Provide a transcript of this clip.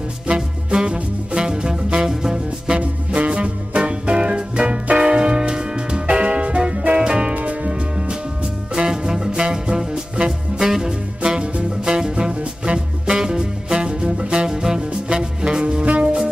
(no speech)